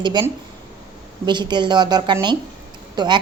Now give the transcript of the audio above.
দিবেন, বেশি তেল দেওয়ার দরকার নেই। তো এক